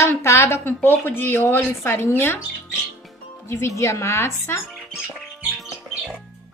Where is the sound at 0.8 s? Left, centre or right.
Left.